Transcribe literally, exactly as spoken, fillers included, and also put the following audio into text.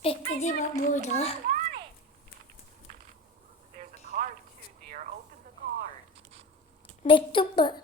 Beklediğim an buydu. There's a card too, dear. Open the card. Mektup mu?